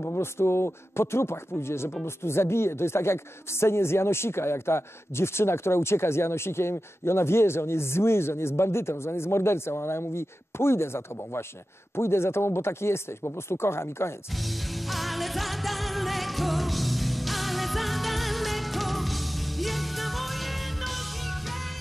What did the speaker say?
Po prostu po trupach pójdzie, że po prostu zabije. To jest tak jak w scenie z Janosika, jak ta dziewczyna, która ucieka z Janosikiem i ona wie, że on jest zły, że on jest bandytą, że on jest mordercą. A ona mówi, pójdę za tobą właśnie, pójdę za tobą, bo taki jesteś, po prostu kocham i koniec. Ale za daleko, ale za daleko, jak na moje nogi, hej.